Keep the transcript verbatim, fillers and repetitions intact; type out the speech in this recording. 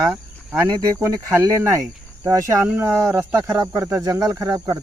आणि ते कोणी खाल्ले नाही तर असे आणून अ, रस्ता खराब करतात, जंगल खराब करतात.